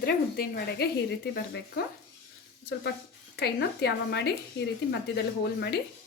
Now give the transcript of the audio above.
ಅಂದರೆ ಉದ್ದಿನ ವಡೆಗೆ ಈ ರೀತಿ ಬರಬೇಕು. ಸ್ವಲ್ಪ ಕೈನ ತ್ಯಾವ ಮಾಡಿ ಈ ರೀತಿ ಮಧ್ಯದಲ್ಲಿ ಹೋಲ್ ಮಾಡಿ.